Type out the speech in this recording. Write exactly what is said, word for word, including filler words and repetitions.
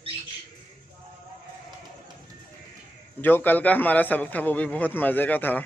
जो कल का हमारा सबक था वो भी बहुत मज़े का था।